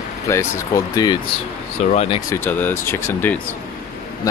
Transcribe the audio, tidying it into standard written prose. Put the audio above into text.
Place is called Dudes. So right next to each other is Chicks and Dudes.